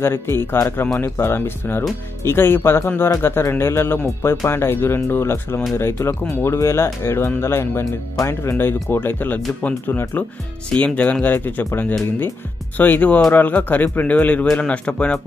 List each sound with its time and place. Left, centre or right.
0.0 s a man's voice: left; by 15.1 s centre